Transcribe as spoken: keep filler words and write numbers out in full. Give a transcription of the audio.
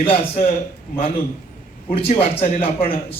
दिला असं मानून पुढची वाटचालीला आपण.